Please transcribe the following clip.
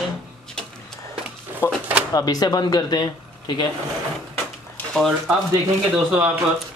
अब इसे बंद करते हैं, ठीक है। और अब देखेंगे दोस्तों आप।